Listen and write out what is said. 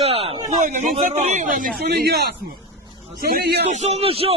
Спокійно, він затриманий, що не ясно. Що не ясно? Стосовно чого?